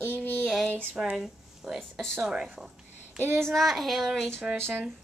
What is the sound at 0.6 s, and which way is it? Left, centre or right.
Speech, left.